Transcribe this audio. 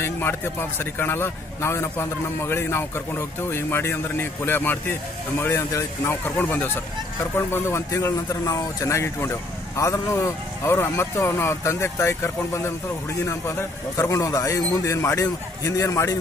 ಹಿಂಗೆ ಮಾಡ್ತೀಯಪ್ಪ ಅಂತ ಸರಿ ಕಾಣಲ್ಲ, ನಾವೇನಪ್ಪ ಅಂದ್ರೆ ನಮ್ಮ ಮಗಳಿಗೆ ನಾವು ಕರ್ಕೊಂಡು ಹೋಗ್ತೀವಿ, ಹಿಂಗೆ ಮಾಡಿ ಅಂದ್ರೆ ನೀವು ಕೊಲೆ ಮಾಡ್ತಿ ನಮ್ಮ ಮಗಳಿಗೆ ಅಂತೇಳಿ ನಾವು ಕರ್ಕೊಂಡು ಬಂದೆವು ಸರ್. ಕರ್ಕೊಂಡು ಬಂದು ಒಂದು ತಿಂಗಳ ನಂತರ ನಾವು ಚೆನ್ನಾಗಿ ಇಟ್ಕೊಂಡೆವು. ಆದ್ರೂ ಅವರು ಮತ್ತು ಅವನ ತಂದೆ ತಾಯಿ ಕರ್ಕೊಂಡು ಬಂದ ನಂತರ ಹುಡುಗಿನಪ್ಪ ಅಂದ್ರೆ ಕರ್ಕೊಂಡು ಬಂದ. ಈಗ ಮುಂದೆ ಏನು ಮಾಡಿ ಹಿಂದೆ ಏನು ಮಾಡಿ.